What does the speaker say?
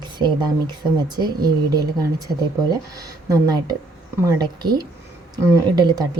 ചെയ്ത ആ മിക്സും വെച്ച് ഈ വീഡിയോയിൽ കാണിച്ച അതേപോലെ നന്നായിട്ട് മടക്കി ഇഡലി തട്ടിൽ.